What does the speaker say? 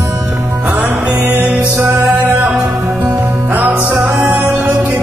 I'm inside out, outside looking.